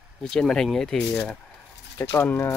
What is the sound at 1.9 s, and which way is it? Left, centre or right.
Speech, left.